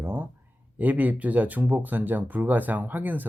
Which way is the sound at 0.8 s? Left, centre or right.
Right.